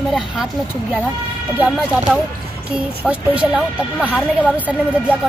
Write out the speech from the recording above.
मेरे हाथ में चुभ गया था। क्योंकि अब मैं चाहता हूँ कि फर्स्ट पोजीशन लाऊँ। तब मैं हारने के बाद भी सर ने मुझे दिया।